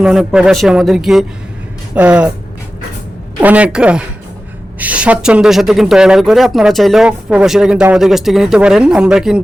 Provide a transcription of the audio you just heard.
অনেক প্রবাসী আমাদেরকে অনেক স্বাচ্ছন্দ্যের সাথে কিন্তু অর্ডার করে। আপনারা চাইলেও প্রবাসীরা কিন্তু আমাদের কাছ থেকে নিতে পারেন। আমরা কিন্তু।